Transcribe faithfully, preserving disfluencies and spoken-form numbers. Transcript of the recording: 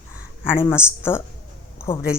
आणि मस्त खोबरेल.